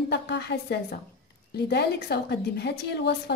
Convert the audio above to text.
منطقة حساسة. لذلك سأقدم هذه الوصفة.